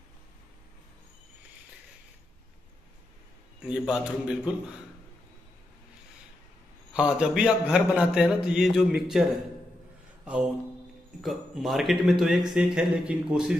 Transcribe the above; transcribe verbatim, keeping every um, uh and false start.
ये बाथरूम बिल्कुल। हाँ, जब भी आप घर बनाते हैं ना तो ये जो मिक्सचर है, और मार्केट में तो एक से एक है, लेकिन कोशिश।